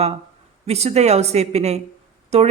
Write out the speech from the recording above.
വിശുദ്ധ യൗസേപ്പിനെ.